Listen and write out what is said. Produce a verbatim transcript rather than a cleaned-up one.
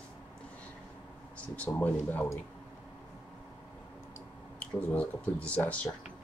Save some money that way. This was a complete disaster.